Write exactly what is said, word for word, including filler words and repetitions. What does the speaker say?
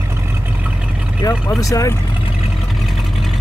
Yep, other side.